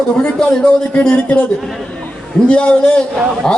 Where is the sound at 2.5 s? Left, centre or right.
Centre.